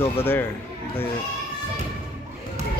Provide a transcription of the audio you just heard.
Over there. The